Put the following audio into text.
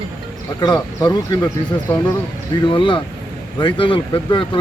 అక్కడ తరువు కింద తీసేస్తూ ఉన్నారు. దీనివల్ల రైతన్నలు పెద్ద ఎత్తున.